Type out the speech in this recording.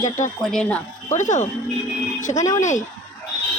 করে না। করেছো? সেখানেও নেই।